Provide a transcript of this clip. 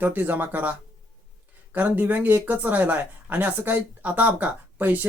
खात्यावरती जमा करा, कारण दिव्यांग एकच राहिला आहे. आणि असं काही आता का पैसे.